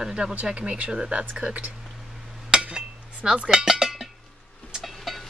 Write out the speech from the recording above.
Gotta double check and make sure that that's cooked. Smells good.